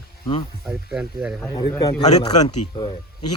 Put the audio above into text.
हं? हरित क्रांती झाली. हरित क्रांती. हरित क्रांती. होय. ही.